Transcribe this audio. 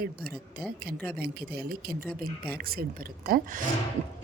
ಬರುತ್ತೆ. ಕೆನರಾ ಬ್ಯಾಂಕ್ ಇದೆ ಅಲ್ಲಿ, ಕೆನರಾ bank back side ಬರುತ್ತೆ.